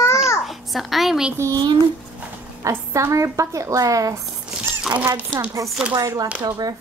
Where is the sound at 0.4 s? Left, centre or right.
Centre.